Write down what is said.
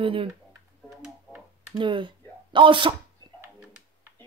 Nö. Nö. Oh,